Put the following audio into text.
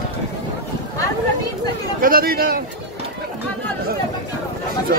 Catarina!